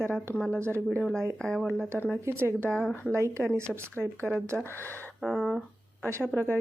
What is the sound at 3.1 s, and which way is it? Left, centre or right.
Speech, right.